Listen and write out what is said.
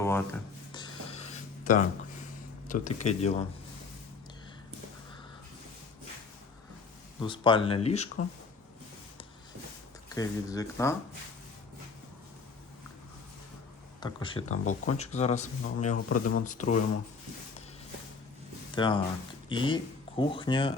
Так, то таке діло. Двоспальне ліжко. Таке від вікна. Також є там балкончик, зараз ми вам його продемонструємо. Так, і кухня.